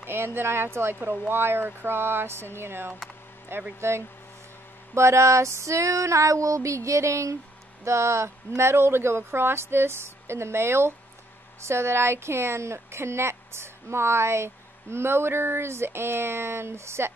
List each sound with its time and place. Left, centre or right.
0.0 s speech: right
4.9 s female singing: right
7.8 s speech: right